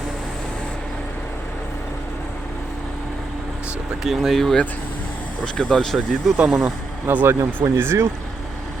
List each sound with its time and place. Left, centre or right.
4.0 s speech: centre
7.1 s speech: right
7.3 s speech: right